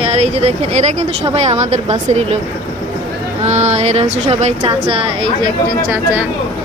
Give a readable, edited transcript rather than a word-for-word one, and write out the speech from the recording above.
আর এই যে দেখেন, এরা কিন্তু সবাই আমাদের বাসেরই লোক। এরা হচ্ছে সবাই চাচা, এই যে একজন চাচা।